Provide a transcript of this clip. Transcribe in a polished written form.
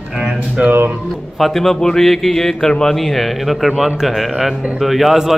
And Fatima बोल रही है कि ये करमानी है, करमान का है, एंड याज।